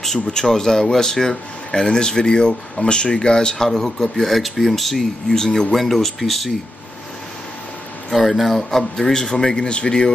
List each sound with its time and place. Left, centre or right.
0.3 s speech: centre
8.1 s speech: centre; by 10.1 s left